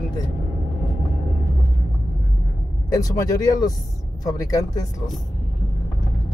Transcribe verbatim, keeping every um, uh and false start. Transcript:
En su mayoría los fabricantes, los